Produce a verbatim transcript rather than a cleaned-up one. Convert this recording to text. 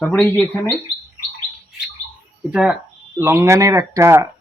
তারপরে এই যে এখানে এটা লঙ্গানের একটা।